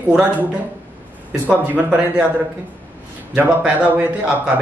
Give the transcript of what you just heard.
कोरा झूठ है, इसको आप जीवन पर्यंत याद रखें। जब आप पैदा हुए थे आप काबिल।